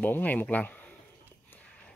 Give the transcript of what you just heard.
4 ngày một lần.